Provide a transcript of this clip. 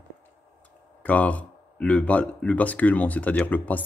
Car le basculement, c'est-à-dire le passage